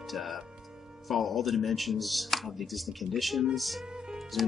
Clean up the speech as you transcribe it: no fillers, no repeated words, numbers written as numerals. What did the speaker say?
Follow all the dimensions of the existing conditions. Zoom.